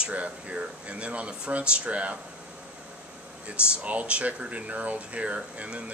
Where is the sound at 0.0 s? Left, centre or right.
Right.